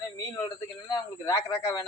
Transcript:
மீன் வளர்றதுக்கு என்னன்னா உங்களுக்கு ரேக் ரேக்கா வேணும்.